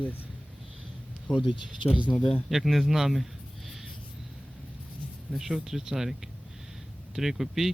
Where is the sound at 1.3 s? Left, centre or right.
Centre.